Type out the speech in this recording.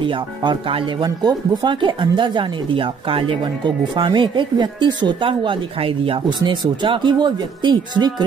लिया और कालयवन को गुफा के अंदर जाने दिया। कालयवन को गुफा में एक व्यक्ति सोता हुआ दिखाई दिया। उसने सोचा कि वो व्यक्ति श्री